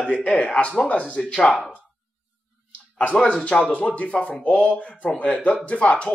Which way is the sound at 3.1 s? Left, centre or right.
Left.